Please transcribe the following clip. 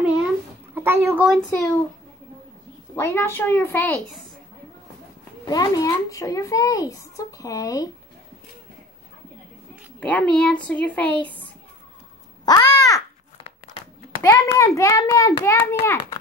Man, I thought you were going to. Why you not show your face? Batman, show your face. It's okay. Batman, show your face. Ah! Batman, Batman, Batman!